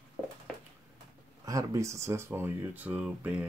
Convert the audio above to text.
How to be successful on YouTube, being